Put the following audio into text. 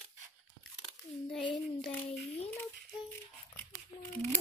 Hindi,